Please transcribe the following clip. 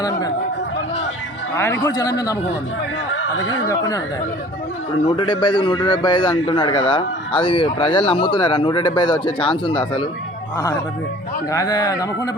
జనం మీద ఆయనకు కూడా జనం మీద నమ్మకం ఉంది, అందుకని నేను ఒక్కనే అంటాను. ఇప్పుడు 175 175 అంటున్నాడు కదా, అది ప్రజలు నమ్ముతున్నారా? 175 వచ్చే ఛాన్స్ ఉందా అసలు? ఇంకా అదే నమ్మకం.